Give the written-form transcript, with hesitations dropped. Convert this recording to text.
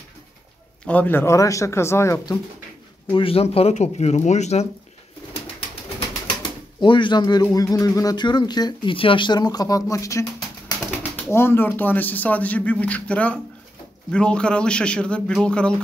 Abiler araçta kaza yaptım. O yüzden para topluyorum. O yüzden böyle uygun uygun atıyorum ki ihtiyaçlarımı kapatmak için. 14 tanesi sadece 1,5 lira. Birol Karalı şaşırdı. Birol Karalı.